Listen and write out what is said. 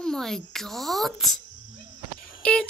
My God.